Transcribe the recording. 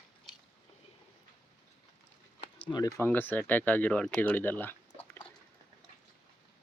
ನೋಡಿ, fungus attack ಆಗಿರೋ ಅಡಿಕೆಗಳಿದೆಲ್ಲ.